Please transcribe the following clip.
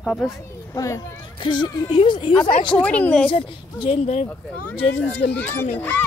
Papa's. Oh, yeah. Cause he was actually coming. This. He said Jaden's gonna be coming.